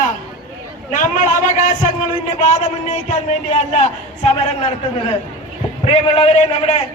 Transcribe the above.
നമ്മൾ അവകാശങ്ങൾ വാദമുന്നയിക്കാൻ വേണ്ടിയല്ല സമരം നടത്തുന്നത്. പ്രിയമുള്ളവരെ, നമ്മുടെ